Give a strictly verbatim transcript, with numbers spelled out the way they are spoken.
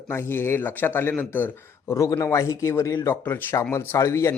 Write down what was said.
नाही हे लक्षात आल्यानंतर रुग्णवाहिकेवरील डॉक्टर श्यामल साळवी यांनी.